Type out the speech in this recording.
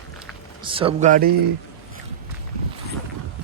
सब गाड़ी।